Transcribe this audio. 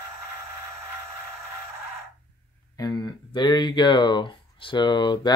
And there you go. So